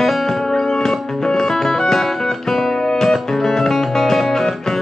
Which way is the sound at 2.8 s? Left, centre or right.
Centre.